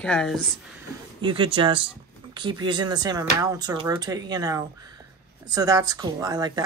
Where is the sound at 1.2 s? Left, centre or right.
Centre.